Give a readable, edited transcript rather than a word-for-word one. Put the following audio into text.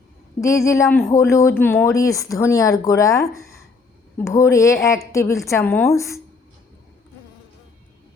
দিয়ে দিলাম হলুদ, মরিচ, ধনিয়ার গুঁড়া ভরে 1 টেবিল চামচ।